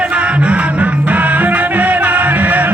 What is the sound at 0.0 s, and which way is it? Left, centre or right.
Music, right.